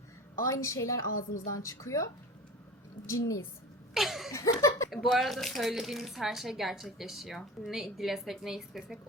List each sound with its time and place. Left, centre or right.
0.6 s a woman's voice: left
3.1 s a woman's voice: left
3.9 s a sound: centre
4.3 s laughter: left
5.1 s speech: centre